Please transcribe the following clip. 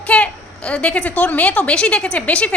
দেখেছে, তোর মেয়ে তো বেশি দেখেছে, বেশি।